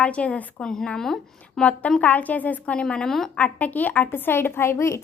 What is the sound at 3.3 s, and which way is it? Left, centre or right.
A woman's voice, left.